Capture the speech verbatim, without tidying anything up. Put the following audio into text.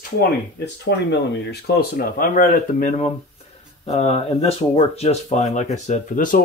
twenty. It's twenty millimeters, close enough. I'm right at the minimum, uh, and this will work just fine, like I said, for this old.